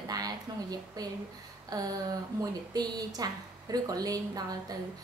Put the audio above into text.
ដែលក្នុងរយៈពេល1នាទីចាឬក៏លេងដល់ទៅ។